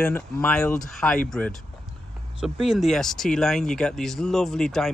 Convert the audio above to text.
Mild hybrid. So being the ST line, you get these lovely diamond.